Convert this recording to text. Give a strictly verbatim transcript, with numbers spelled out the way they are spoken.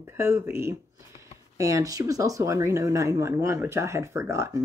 Covey. And she was also on Reno nine one one, which I had forgotten.